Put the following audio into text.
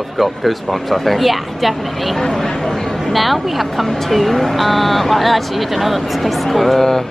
I've got goosebumps, I think. Yeah, definitely. Now we have come to, well, actually, I don't know what this place is called.